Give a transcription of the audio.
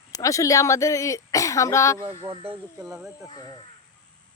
আসলে আমাদের আমরা। গড্ডাও কেলা যাইতেছে।